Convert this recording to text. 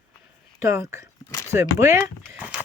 Так, це Б.